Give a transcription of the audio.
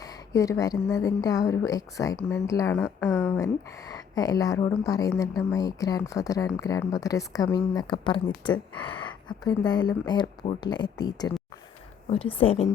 ഇവർ വരുന്നതിന്റെ ആ ഒരു എക്സൈറ്റ്മെൻറ്റിലാണ് അവൻ എല്ലാവരോടും പറയുന്നുണ്ട്, "My grandfather and grandmother is coming" എന്നൊക്കെ പറഞ്ഞിട്ട്. അപ്പോൾ എന്തായാലും എയർപോർട്ടിൽ എത്തിയിട്ടുണ്ട്. ഒരു 7.